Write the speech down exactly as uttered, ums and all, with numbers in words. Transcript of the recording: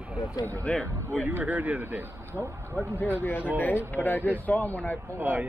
That's over there. Oh, you were here the other day. Nope, wasn't here the other day, but Oh, oh, okay. I just saw him when I pulled up. Oh, yeah.